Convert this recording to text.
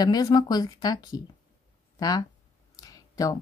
A mesma coisa que tá aqui, tá? Então,